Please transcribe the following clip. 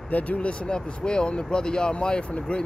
That do listen up as well. I'm the brother y'all admire from the great.